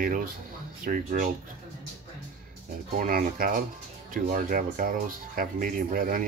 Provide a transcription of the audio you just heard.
Tomatoes, 3 grilled corn on the cob, 2 large avocados, half a medium red onion.